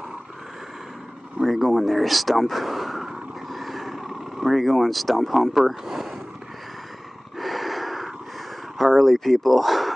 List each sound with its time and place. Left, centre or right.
1.4 s speech: centre
3.5 s vehicle: centre
7.3 s a sound: centre
8.7 s speech: centre